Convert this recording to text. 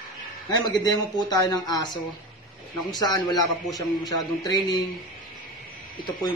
Ngayon, mag-demo po tayo ng aso na kung saan wala pa po siyang masyadong training. Ito po yung